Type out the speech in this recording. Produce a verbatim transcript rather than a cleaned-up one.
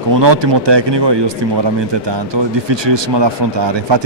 Con un ottimo tecnico, io stimo veramente tanto, è difficilissimo da affrontare. Infatti.